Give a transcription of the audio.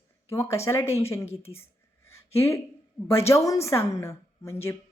किंवा कशाला टेन्शन घेतीस, ही बजावून सांगणं म्हणजे.